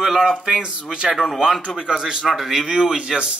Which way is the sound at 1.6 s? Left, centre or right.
Centre.